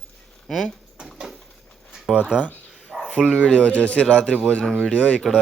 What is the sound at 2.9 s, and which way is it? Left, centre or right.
Dog, centre.